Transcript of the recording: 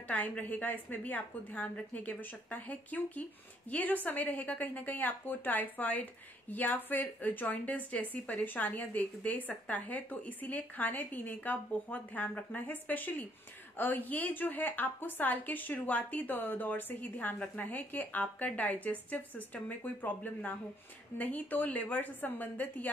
Time रहेगा, इसमें भी आपको ध्यान रखने की आवश्यकता है, क्योंकि ये जो समय रहेगा कहीं ना कहीं आपको टाइफाइड या फिर जॉन्डिस जैसी परेशानियां दे सकता है। तो इसीलिए खाने पीने का बहुत ध्यान रखना है। स्पेशली ये जो है आपको साल के शुरुआती दौर से ही ध्यान रखना है कि आपका डाइजेस्टिव सिस्टम में कोई प्रॉब्लम ना हो, नहीं तो लिवर से संबंधित या